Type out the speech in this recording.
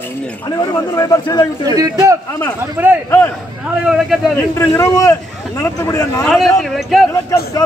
அனைவரும் வந்து வழிபாடு செய்தாகிவிட்டது. ஆமா. மறுமுறை நாடக விளக்கம். இன்று இரவு நடத்தக்கூடிய நாடகத்தில் விளக்கம்.